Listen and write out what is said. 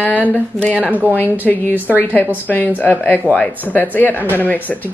And then I'm going to use 3 tablespoons of egg whites. So that's it. I'm going to mix it together.